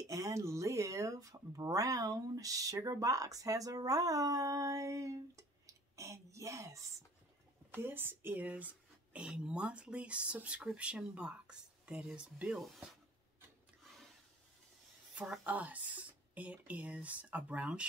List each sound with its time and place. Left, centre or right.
0.0 s speech: right
7.8 s speech: right; by 12.5 s centre
15.4 s speech: right